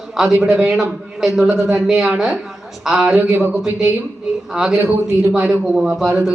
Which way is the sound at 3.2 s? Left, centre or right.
Right.